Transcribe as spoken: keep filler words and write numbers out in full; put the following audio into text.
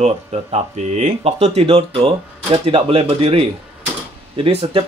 Tetapi waktu tidur tu dia tidak boleh berdiri. Jadi setiap